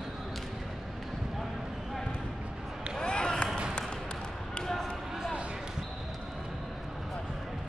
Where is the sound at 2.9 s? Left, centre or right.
Left.